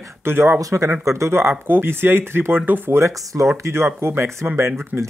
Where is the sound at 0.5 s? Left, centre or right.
Right.